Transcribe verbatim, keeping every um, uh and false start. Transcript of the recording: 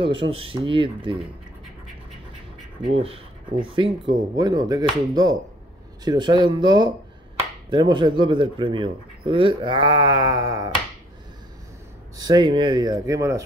Que son siete. Uf, un cinco. Bueno, tiene que ser un dos. Si nos sale un dos, tenemos el doble del premio. ¡Ah! Seis y media. Qué mala suerte.